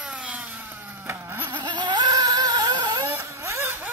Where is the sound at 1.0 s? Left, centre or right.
Right.